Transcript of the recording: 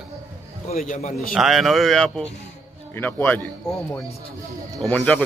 Pole jamani. Haya, na wewe hapo inakuwaje? Homoni. Homoni zako.